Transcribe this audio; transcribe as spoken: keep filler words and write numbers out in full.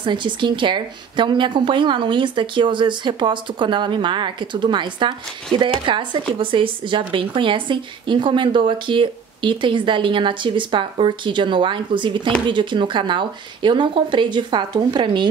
Bastante skincare. Então me acompanhem lá no Insta, que eu às vezes reposto quando ela me marca e tudo mais, tá? E daí a Cássia, que vocês já bem conhecem, encomendou aqui itens da linha Nativa Spa Orquídea Noah, inclusive tem vídeo aqui no canal. Eu não comprei de fato um pra mim.